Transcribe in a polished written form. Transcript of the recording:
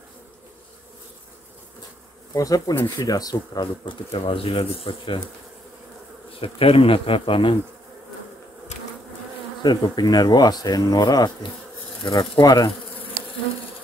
O să punem și deasupra după câteva zile, după ce se termină tratamentul. Sunt un pic nervoase, înnorate, răcoare.